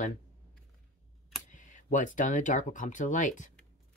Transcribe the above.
What's done in the dark will come to the light.